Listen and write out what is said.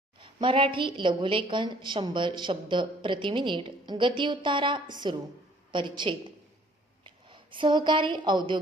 मराठी लघुलेखन, 100 शब्द प्रति मिनिट, गती उतारा सुरू. परिच्छेद. सहकारी औद्योगिक.